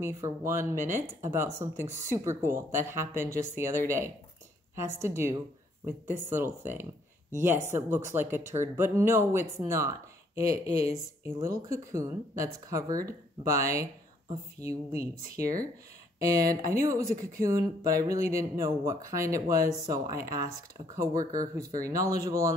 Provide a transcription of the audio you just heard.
Me for 1 minute about something super cool that happened just the other day. Has to do with this little thing. Yes, it looks like a turd, but no, it's not. It is a little cocoon that's covered by a few leaves here. And I knew it was a cocoon, but I really didn't know what kind it was. So I asked a coworker who's very knowledgeable on